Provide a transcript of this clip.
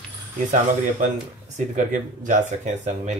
ये सामग्री अपन सिद्ध करके जा सकें संग में।